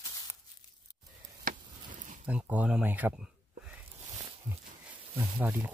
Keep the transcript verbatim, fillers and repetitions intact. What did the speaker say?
มันกอหน่อไม้ครับ บ่าวดิน